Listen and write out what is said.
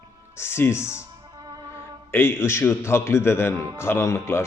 Siz, ey ışığı taklit eden karanlıklar.